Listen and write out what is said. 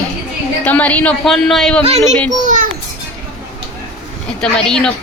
તમારી ઈનો ફોન નો આવ્યો મીનુબેન? એ તમારી ઈનો.